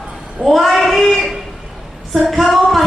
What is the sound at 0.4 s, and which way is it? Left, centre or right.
Child singing, centre.